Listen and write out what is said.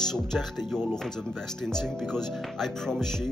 Subject that you're looking to invest into, because I promise you